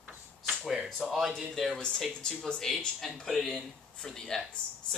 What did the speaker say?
squared. So all I did there was take the 2 plus h and put it in for the x.